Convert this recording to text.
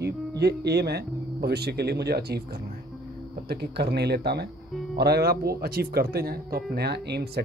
ये एम है भविष्य के लिए, मुझे अचीव करना है, तब तक कि कर नहीं लेता मैं। और अगर आप वो अचीव करते जाएँ तो आप नया एम सेट।